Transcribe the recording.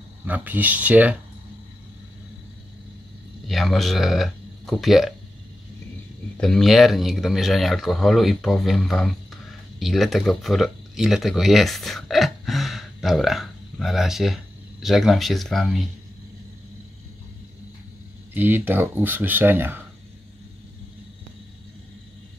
Napiszcie. Ja może kupię ten miernik do mierzenia alkoholu i powiem wam, ile tego jest. Dobra, na razie żegnam się z wami i do usłyszenia.